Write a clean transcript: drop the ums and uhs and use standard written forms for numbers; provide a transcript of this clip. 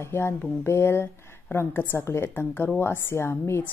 Hian bungbel, rangkachak leh tangkarua a siam mi.